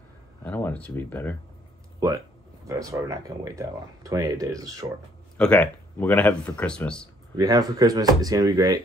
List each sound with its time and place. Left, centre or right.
0.4 s speech: centre
2.6 s speech: centre
5.4 s speech: centre
7.3 s speech: centre